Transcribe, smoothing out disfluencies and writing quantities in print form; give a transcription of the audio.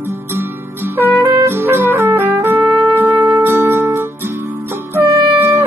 (no speech)